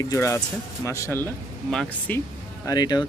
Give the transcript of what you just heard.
এক জোড়া আছে মাশাআল্লাহ মাক্সি, আর এটা।